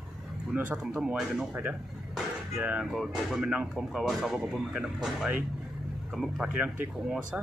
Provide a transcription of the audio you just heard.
Unosa tomtom ong·aignok haida. Ia government-rang form ka·oa, saoba government-rang form ka·e, gimik party-rang tik ong·osa.